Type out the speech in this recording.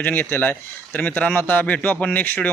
घेतलेलं आहे. तर मित्रांनो, आता भेटू आपण नेक्स्ट व्हिडिओ.